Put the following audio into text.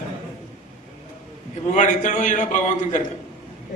ఇప్పుడు వాడు ఇతడో ఈడో భగవంతుని కనుక.